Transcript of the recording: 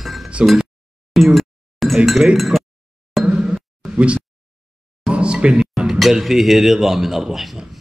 So if you a great which spending money. بل فيه رضا من الرحمن.